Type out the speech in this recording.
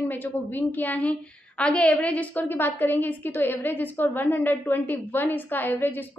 मैचों को विन किया है। आगे एवरेज स्कोर की बात करेंगे इसकी, तो एवरेज स्कोर 121 इसका एवरेज स्कोर।